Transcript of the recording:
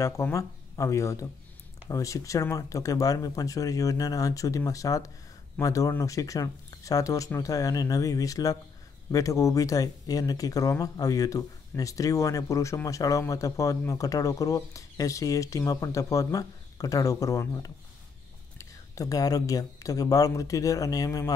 રાખવામાં આવ્યો હતો. હવે શિક્ષણમાં તો કે 12મી પંચવર્ષીય યોજનાના અંત સુધીમાં 7મા ધોરણનું શિક્ષણ 7 વર્ષનું થાય અને નવી 20 લાખ બેઠકો ઊભી થાય એ નક્કી કરવામાં આવ્યું હતું. અને સ્ત્રીઓ અને પુરુષોમાં શાળાઓમાં તફાવતમાં ઘટાડો કરવો, એસસી એસટીમાં પણ તફાવતમાં ઘટાડો કરવાનો હતો. તો કે આરોગ્ય, તો કે બાળ મૃત્યુદર અને એમએમઆર.